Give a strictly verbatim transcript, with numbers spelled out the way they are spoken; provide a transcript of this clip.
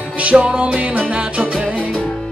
Sure don't mean a natural thing.